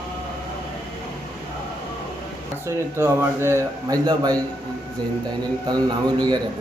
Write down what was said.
আসলে তো আমার যে মাইলা ভাই যেন তাই তার নাম হইল গিয়া।